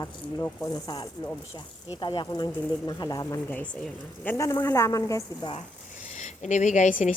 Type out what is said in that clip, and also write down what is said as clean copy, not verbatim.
Loko na sa loob siya. Kita niya ako ng dilig ng halaman, guys. Ayun ah. Ganda ng mga halaman, guys, di ba? Anyway, guys,